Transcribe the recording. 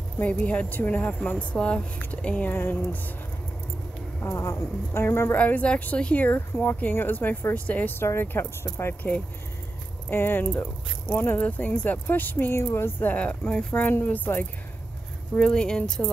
Maybe had 2.5 months left, and I remember I was actually here walking. It was my first day I started Couch to 5K, and one of the things that pushed me was that my friend was like really into